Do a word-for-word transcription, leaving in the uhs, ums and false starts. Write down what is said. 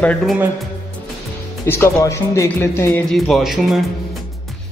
Bedroom है, इसका washroom देख लेते हैं। ये जी वॉशरूम है।